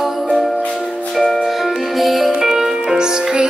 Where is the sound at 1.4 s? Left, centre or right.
Centre.